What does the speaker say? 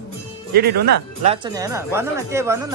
Edit हुन लाग्छ नि होइन? भन्नु न, के भन्नु न।